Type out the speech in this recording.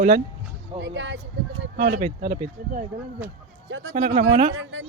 Ulan? Oh, lapit, lapit. Kanak na muna.